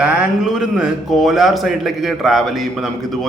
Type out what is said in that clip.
ബാംഗ്ലൂരിൽ നിന്ന് കോലാർ സൈഡിലേക്കൊക്കെ ട്രാവൽ ചെയ്യുമ്പോൾ നമുക്ക് ഇതുപോലെ